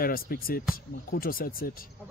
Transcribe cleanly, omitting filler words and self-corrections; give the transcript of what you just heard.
Cyrus picks it. Makuto sets it.